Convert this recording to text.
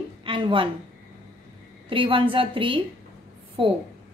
And 1. 3 ones are 3, 4.